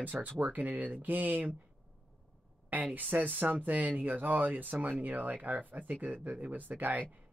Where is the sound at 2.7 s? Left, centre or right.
Right.